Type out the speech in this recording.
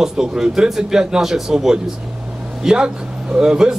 Округів, 35 наших свободівських. Як ви